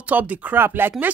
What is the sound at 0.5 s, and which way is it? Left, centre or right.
Speech, right.